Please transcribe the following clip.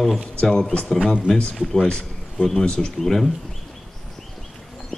В цялата страна днес по едно и също време.